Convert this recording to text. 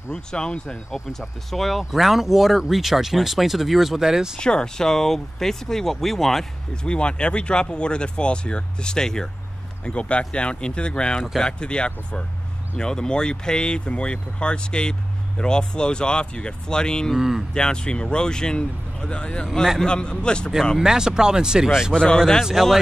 Root zones and opens up the soil. Groundwater recharge. Can you explain to the viewers what that is? Sure. So basically what we want is we want every drop of water that falls here to stay here and go back down into the ground, back to the aquifer. You know, the more you pave, the more you put hardscape, it all flows off. You get flooding, downstream erosion, a list of problems. Yeah, massive problem in cities, whether it's LA.